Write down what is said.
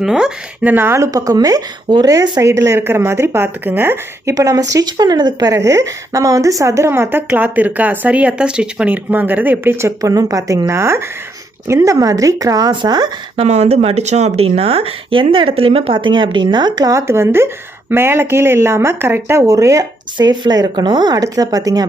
இந்த நாலு பக்கமே ஒரே சைடில் இருக்கிற மாதிரி பார்த்துக்குங்க. இப்போ நம்ம ஸ்டிச் பண்ணினதுக்கு பிறகு நம்ம வந்து சதுரமாக தான் கிளாத் இருக்கா, சரியாக தான் ஸ்டிச் பண்ணியிருக்குமாங்கிறது எப்படி செக் பண்ணணும் பார்த்தீங்கன்னா, இந்த மாதிரி கிராஸாக நம்ம வந்து மடித்தோம் அப்படின்னா எந்த இடத்துலையுமே பார்த்தீங்க அப்படின்னா கிளாத் வந்து மேலே கீழே இல்லாமல் கரெக்டாக ஒரே சேஃபில் இருக்கணும். அடுத்ததை பார்த்தீங்க.